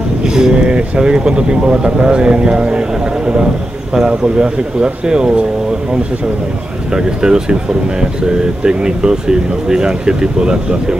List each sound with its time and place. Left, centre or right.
0.2 s speech: centre
3.9 s speech: centre
6.9 s speech: centre